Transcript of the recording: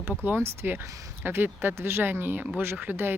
Поклонстві, від та движенні Божих людей.